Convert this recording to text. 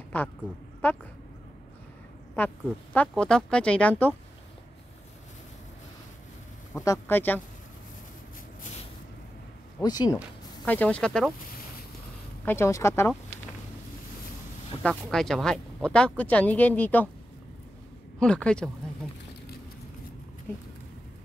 パクパク。パクパク。おたふくかいちゃんいらんと。おたふくかいちゃん。おいしいの。かいちゃんおいしかったろ。かいちゃんおいしかったろ。おたふくかいちゃんは、はい。おたふくちゃん逃げんでいいと。ほら、かいちゃんは、はいはい。はい。